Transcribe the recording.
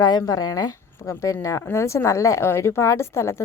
അഭിപ്രായം പറയണേ. പിന്നെ എന്താണെന്ന് വെച്ചാൽ നല്ല ഒരുപാട് സ്ഥലത്ത്.